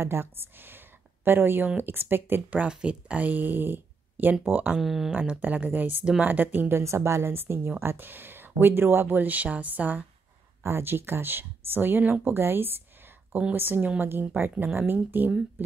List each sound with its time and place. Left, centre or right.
0.0 s speech: right
2.5 s speech: centre
4.7 s speech: centre
5.2 s speech: right
6.8 s speech: right